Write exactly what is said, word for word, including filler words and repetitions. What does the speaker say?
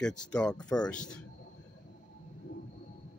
Gets dark first.